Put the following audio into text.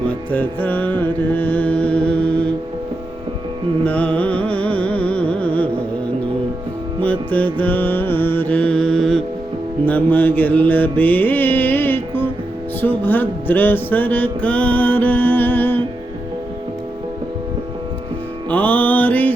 ಮತದಾರ, ನಾನು ಮತದಾರ. ನಮಗೆಲ್ಲ ಬೇಕು ಸುಭದ್ರ ಸರ್ಕಾರ. ಆರಿ.